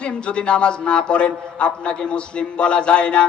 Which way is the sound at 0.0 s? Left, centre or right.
Left.